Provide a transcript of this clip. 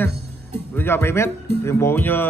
Bây giờ 7 mét thì bộ như.